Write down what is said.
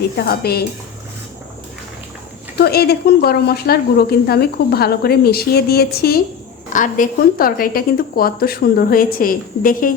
দিতে হবে। তো এই দেখুন গরম মশলার গুঁড়ো কিন্তু আমি খুব ভালো করে মিশিয়ে দিয়েছি। আর দেখুন তরকারিটা কিন্তু কত সুন্দর হয়েছে, দেখেই।